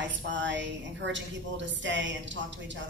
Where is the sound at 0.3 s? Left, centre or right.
Right.